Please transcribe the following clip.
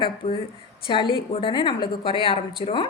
சளி உடனே நம்மளுக்கு குறைய ஆரம்பிச்சிரும்.